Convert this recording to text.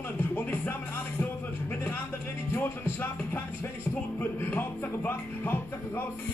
Und ich sammle Anekdoten mit den anderen Idioten. Schlafen kann ich, wenn ich tot bin. Hauptsache wach, Hauptsache raus.